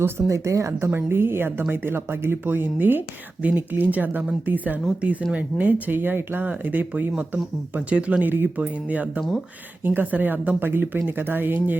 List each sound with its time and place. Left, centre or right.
0.0 s speech: right
0.9 s speech: right